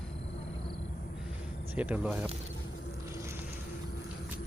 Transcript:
เสร็จเรียบร้อยครับ